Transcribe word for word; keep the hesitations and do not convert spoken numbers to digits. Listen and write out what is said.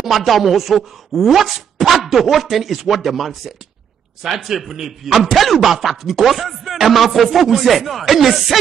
Ada wɔn ho so. What sparked the whole thing is what the man said. Saa tape no Epie. I'm telling you by fact because ɛma nkɔfo hu sɛ ɛnyɛ sɛ.